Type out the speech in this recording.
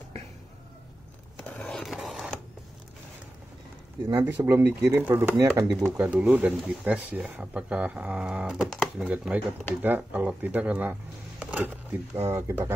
Nanti sebelum dikirim produk ini akan dibuka dulu dan dites ya, apakah berfungsi dengan baik atau tidak. Kalau tidak, karena kita akan